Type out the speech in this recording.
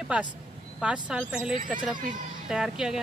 पास 5 साल पहले कचरा पीट तैयार किया गया।